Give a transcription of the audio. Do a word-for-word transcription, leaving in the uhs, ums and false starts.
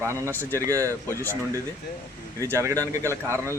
ప్రాణ నష్టం జరిగే పొజిషన్ ఉండేది. ఇది జరగడానికి గల కారణాలు.